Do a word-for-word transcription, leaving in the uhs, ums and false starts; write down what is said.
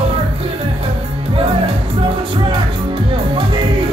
Stop the track! My knee!